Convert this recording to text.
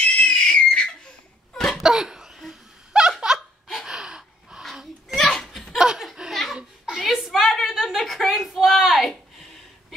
Be smarter than the crane fly.